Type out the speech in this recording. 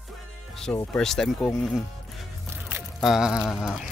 So first time kong